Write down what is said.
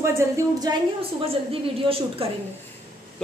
सुबह जल्दी उठ जाएंगे और सुबह जल्दी वीडियो शूट करेंगे।